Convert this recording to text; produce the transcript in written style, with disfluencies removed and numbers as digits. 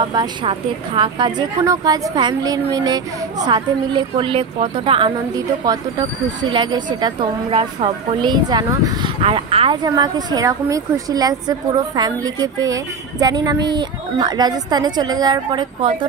বা সাথে থাকা, যে কোনো কাজ ফ্যামিলির মিলে সাথে মিলে করলে কতটা আনন্দিত, কতটা খুশি লাগে সেটা তোমরা সকলেই জানো। আর আজ আমাকে সেরকমই খুশি লাগছে পুরো ফ্যামিলিকে পেয়ে। জানি না আমি রাজস্থানে চলে যাওয়ার পরে কত।